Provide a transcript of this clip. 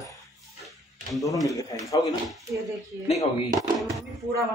हम दोनों मिलकर खाएंगे। खाओगी ना? ये देखिए। नहीं खाओगी? मम्मी पूरा।